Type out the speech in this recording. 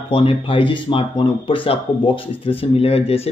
Phone है, 5G smartphone है। ऊपर से आपको बॉक्स इस तरह से मिलेगा। जैसे।